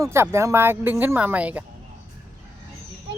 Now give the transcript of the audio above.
จับยังมาดึงขึ้นมาใหม่อีกอะ